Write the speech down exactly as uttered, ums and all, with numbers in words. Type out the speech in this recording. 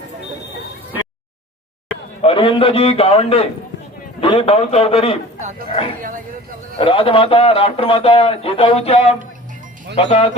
Arvindji Gawande, Dilip Bhau Chaudhari, Rajmata राष्ट्रमाता जिजाऊच्या पथाचे.